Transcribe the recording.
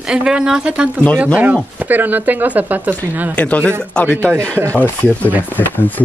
En verdad no hace tanto frío, pero no tengo zapatos ni nada. Entonces, ahorita... Ah, es cierto, ya está en su...